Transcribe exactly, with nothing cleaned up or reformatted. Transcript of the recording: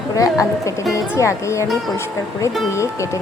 করে আলু কেটে নিয়েছি, আগেই আমি পরিষ্কার করে ধুয়ে কেটে।